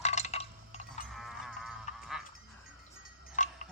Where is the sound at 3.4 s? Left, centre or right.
Left.